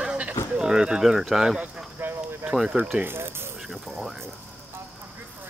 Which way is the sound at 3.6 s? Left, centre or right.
Centre.